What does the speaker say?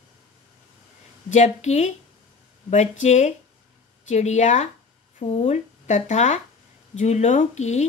जबकि बच्चे चिड़िया, फूल तथा झूलों की।